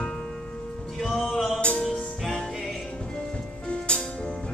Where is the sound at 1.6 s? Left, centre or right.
Left.